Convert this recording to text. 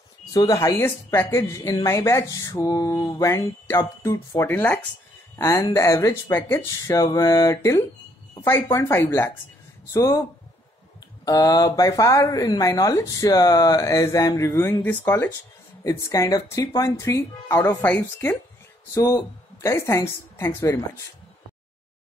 So the highest package in my batch went up to 14 lakhs and the average package till 5.5 lakhs. So by far, in my knowledge, as I am reviewing this college, it's kind of 3.3 out of 5 scale. So guys, thanks very much.